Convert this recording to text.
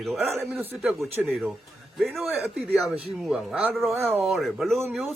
တော့အဲ့ဒါလည်းမင်းတို့စစ်တပ်ကိုချစ်နေတော့မင်းတို့ရဲ့အသိတရားမရှိမှုကငါတော်တော်အံ့ဩတယ်ဘလို့မျိုး။